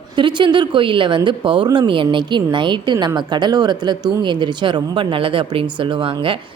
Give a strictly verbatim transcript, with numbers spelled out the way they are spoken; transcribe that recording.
திருச்செந்தூர் கோயிலில் வந்து பௌர்ணமி அன்னைக்கு நைட்டு நம்ம கடலோரத்தில் தூங்கி எந்திரிச்சா ரொம்ப நல்லது அப்படின்னு சொல்லுவாங்க.